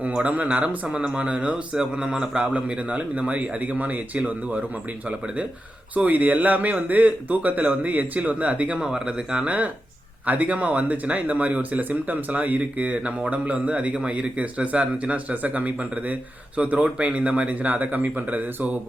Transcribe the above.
உங்கள் உடம்புல நரம்பு சம்மந்தமான, நர்வ்ஸ் சம்மந்தமான ப்ராப்ளம் இருந்தாலும் இந்த மாதிரி அதிகமான எச்சில் வந்து வரும் அப்படின்னு சொல்லப்படுது. ஸோ இது எல்லாமே வந்து தூக்கத்தில் வந்து எச்சில் வந்து அதிகமாக வர்றதுக்கான, அதிகமாக வந்துச்சுன்னா இந்த மாதிரி ஒரு சில சிம்டம்ஸ்லாம் இருக்குது, நம்ம உடம்புல வந்து அதிகமாக இருக்குது. ஸ்ட்ரெஸ்ஸாக இருந்துச்சுன்னா ஸ்ட்ரெஸ்ஸை கம்மி பண்ணுறது, so throat pain இந்த மாதிரி இருந்துச்சுன்னா அதை கம்மி பண்ணுறது, ஸோ.